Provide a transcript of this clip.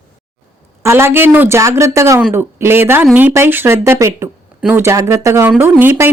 అలాగే నువ్వు జాగ్రత్తగా ఉండు లేదా నీపై శ్రద్ధ పెట్టు. నువ్వు జాగ్రత్తగా ఉండు, నీపై.